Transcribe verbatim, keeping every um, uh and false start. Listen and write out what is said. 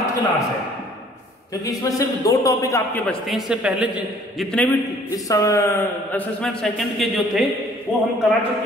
Class है, क्योंकि इसमें सिर्फ दो टॉपिक आपके बचते हैं। इससे पहले जितने भी इस असेसमेंट सेकंड के जो थे वो हम करा चुके।